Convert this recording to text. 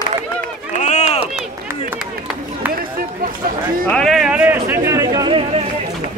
Voilà. Allez, allez, c'est bien les gars, allez, allez, allez.